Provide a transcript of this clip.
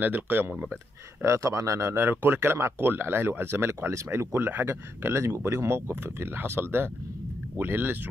نادي القيم والمبادئ. طبعا أنا كل الكلام على الكل، على الأهلي وعلى الزمالك وعلى الإسماعيلي وكل حاجة، كان لازم يبقى ليهم موقف في اللي حصل ده. والهلال.